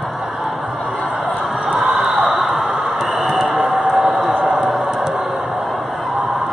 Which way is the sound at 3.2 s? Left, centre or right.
Centre.